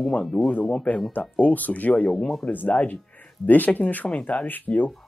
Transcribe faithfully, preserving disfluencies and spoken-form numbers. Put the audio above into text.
Alguma dúvida, alguma pergunta ou surgiu aí alguma curiosidade? Deixa aqui nos comentários que eu